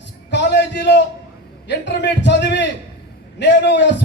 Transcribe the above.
కాలేజీలో ఇంటర్మీడియట్ చదివి నేను.